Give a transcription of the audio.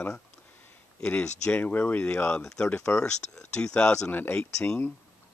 It is January the 31st, 2018.